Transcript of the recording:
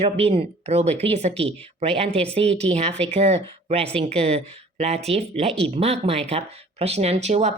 โรบิน โรเบิร์ตคิโยซากิไบรอันเทซี่ ทีฮาเฟเกอร์แบรซิงเกอร์ ลาจิฟ และอีกมากมายครับ เพราะฉะนั้นเชื่อว่า